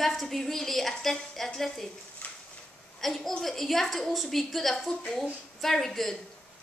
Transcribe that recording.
Have to be really athletic. And you have to also be good at football, very good.